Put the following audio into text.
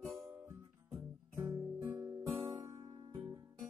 (no speech)